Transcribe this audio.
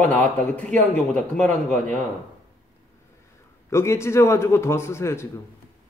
나왔다. 그 특이한 경우다. 그 말하는 거 아니야. 여기에 찢어가지고 the 쓰세요, 지금.